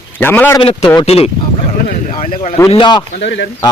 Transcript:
നമ്മളവിടെ പിന്നെ തോട്ടില് ഇല്ല.